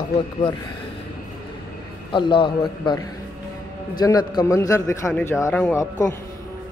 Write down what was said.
अकबर, अल्लाह अकबर। जन्नत का मंज़र दिखाने जा रहा हूँ आपको।